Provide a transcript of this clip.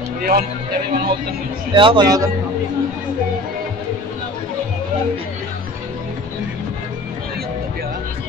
Dari Van Houten. Ya, Van Houten.